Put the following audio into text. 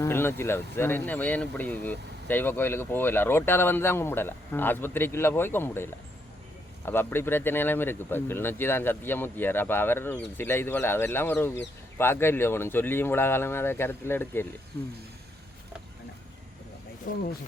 கிளிநொச்சியில் சார் என்ன ஏன் இப்படி சைவ கோயிலுக்கு போகல, ரோட்டால் வந்து தான் கும்பிடலை, ஆஸ்பத்திரிக்குள்ளே போய் கும்பிடல. அப்போ அப்படி பிரச்சனை எல்லாமே இருக்குது. இப்போ கிளிநொச்சி தான் சத்தியமூர்த்தியார். அப்போ அவர் சில இதுவரை அதெல்லாம் ஒரு பார்க்க இல்லையோ, ஒன்றும் சொல்லியும் உலகாலமே அதை கருத்தில் எடுக்க இல்லையோ.